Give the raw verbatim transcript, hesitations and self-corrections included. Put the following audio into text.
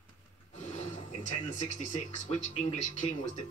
In ten sixty-six, which English king was defeated?